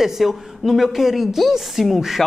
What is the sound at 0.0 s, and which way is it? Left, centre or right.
Speech, centre.